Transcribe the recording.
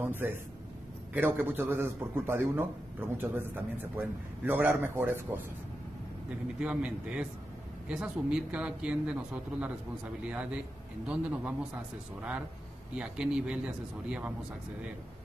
Entonces, creo que muchas veces es por culpa de uno, pero muchas veces también se pueden lograr mejores cosas. Definitivamente, es asumir cada quien de nosotros la responsabilidad de en dónde nos vamos a asesorar y a qué nivel de asesoría vamos a acceder.